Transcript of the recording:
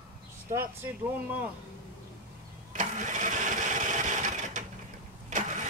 Start said lawnmower.